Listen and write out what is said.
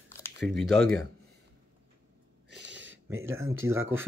Fulgudog. Mais là, un petit Dracaufeu.